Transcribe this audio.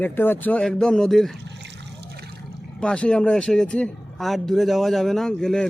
দেখতে পাচ্ছ একদম নদীর পাশেই আমরা এসে গেছি, আর দূরে যাওয়া যাবে না, গেলে।